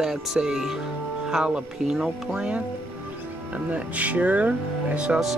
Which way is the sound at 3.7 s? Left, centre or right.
Right.